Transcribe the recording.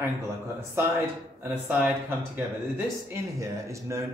Angle. I've got a side and a side come together. This in here is known